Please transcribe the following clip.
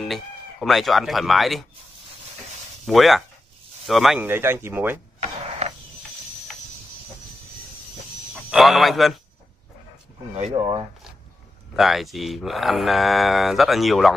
Đi. Hôm nay cho ăn thoải mái đi. Muối à? Rồi Mạnh lấy cho anh thì muối. Ngon không anh Thuyên? Không ấy rồi. Tài gì ăn rất là nhiều lòng.